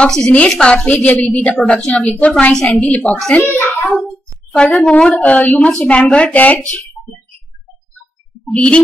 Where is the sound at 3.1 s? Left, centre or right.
Centre.